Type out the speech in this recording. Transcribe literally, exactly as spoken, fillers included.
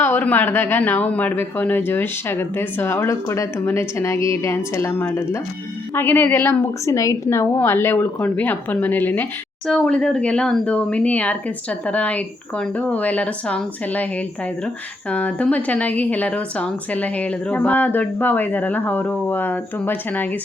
ಅವ್ರು ಮಾಡಿದಾಗ ನಾವು ಮಾಡಬೇಕು ಅನ್ನೋ ಜೋಶ್ ಆಗುತ್ತೆ. ಸೊ ಅವಳು ಕೂಡ ತುಂಬಾ ಚೆನ್ನಾಗಿ ಡ್ಯಾನ್ಸ್ ಎಲ್ಲ ಮಾಡಿದ್ಲು. ಹಾಗೆಯೇ ಇದೆಲ್ಲ ಮುಗಿಸಿ ನೈಟ್ ನಾವು ಅಲ್ಲೇ ಉಳ್ಕೊಂಡ್ವಿ ಅಪ್ಪನ ಮನೇಲೇ. ಸೊ ಉಳಿದವ್ರಿಗೆಲ್ಲ ಒಂದು ಮಿನಿ ಆರ್ಕೆಸ್ಟ್ರಾ ಥರ ಇಟ್ಕೊಂಡು ಎಲ್ಲರೂ ಸಾಂಗ್ಸ್ ಎಲ್ಲ ಹೇಳ್ತಾಯಿದ್ರು. ತುಂಬ ಚೆನ್ನಾಗಿ ಎಲ್ಲರೂ ಸಾಂಗ್ಸ್ ಎಲ್ಲ ಹೇಳಿದ್ರು. ನಮ್ಮ ದೊಡ್ಡ ಭಾವ ಇದ್ದಾರಲ್ಲ, ಅವರು ತುಂಬ ಚೆನ್ನಾಗಿ.